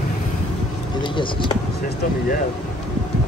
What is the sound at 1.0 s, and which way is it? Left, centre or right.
Speech, centre.